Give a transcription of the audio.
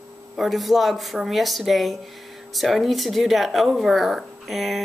Or the vlog from yesterday. So I need to do that over. And